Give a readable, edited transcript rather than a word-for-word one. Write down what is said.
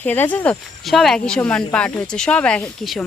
খেয়ে আছে তো সব একই সমান পাট হয়েছে, সব একই সমান।